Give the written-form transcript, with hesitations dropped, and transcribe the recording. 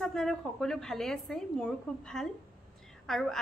আপোনালোক সকলো ভালে আছে, মোৰো খুব ভাল। আৰু।